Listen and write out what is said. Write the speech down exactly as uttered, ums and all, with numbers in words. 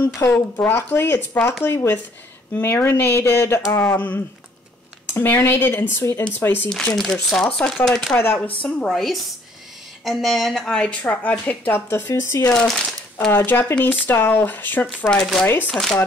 Po broccoli. It's broccoli with marinated, um, marinated and sweet and spicy ginger sauce. I thought I'd try that with some rice. And then I try, I picked up the Fusia uh, Japanese style shrimp fried rice. I thought